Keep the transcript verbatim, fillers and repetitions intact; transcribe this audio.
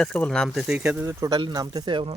আজকে বল নামতেছে এই ক্ষেত্রে, টোটালি নামতেছে এখনো।